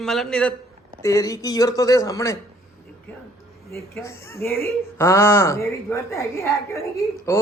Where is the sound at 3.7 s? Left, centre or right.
Centre.